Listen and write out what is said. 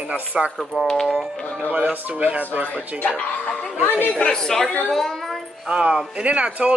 And a soccer ball. And what else do we have there for Jacob? You put a soccer ball on mine? And then I told